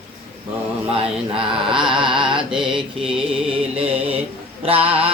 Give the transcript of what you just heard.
তোমায় না দেখিলে।